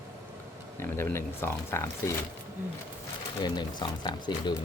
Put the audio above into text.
เนี่ยมันจะเป็นหนึ่งสองสามสี่ เออหนึ่งสองสามสี่ดู